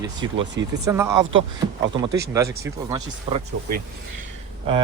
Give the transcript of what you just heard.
Світло світиться на авто, автоматично датчик світла, значить, спрацьовує.